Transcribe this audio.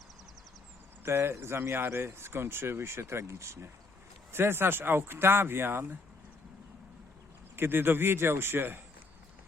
Te zamiary skończyły się tragicznie. Cesarz Oktawian, kiedy dowiedział się,